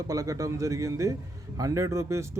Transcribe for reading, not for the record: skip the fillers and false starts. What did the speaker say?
పలకటం జరిగింది. 100 రూపీస్.